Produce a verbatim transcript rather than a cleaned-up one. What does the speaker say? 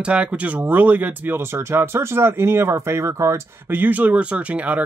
Attack, which is really good to be able to search out. Searches out any of our favorite cards, but usually we're searching out our